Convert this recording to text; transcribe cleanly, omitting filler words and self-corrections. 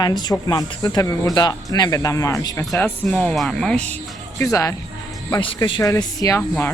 Bence çok mantıklı. Tabii burada ne beden varmış mesela? Small varmış. Güzel. Başka şöyle siyah var.